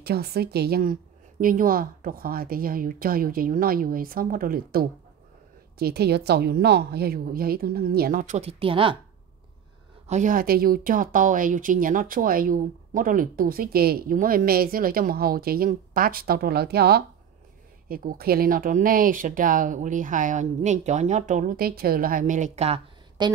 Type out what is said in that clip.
Cog xwb ces yeej nyuaj nyuaj rau qhov hais tias yog yus cog yus ces yus noj yus txhob muab rau lwm tus, ces thiaj yuav txaus yus noj. Yog yus yog ib tug neeg nyiam noj tshuaj tiag tiag na. Ho yog hais tias yus cog tau es yus tsis nyiam noj tshuaj es yus muab rau lwm tus xwb ces yus muab me me xwb lawv coj mus haus ces yeej pab tsis tau rau lawv thiab os. Es kuv qhia li no rau nej sawv daws ua li hais nej cov nyob rau lub teb chaws los hais Amelikas.